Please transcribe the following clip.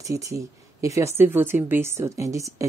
If you're still voting based on